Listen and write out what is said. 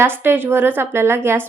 या स्टेजवरच आपल्याला गॅस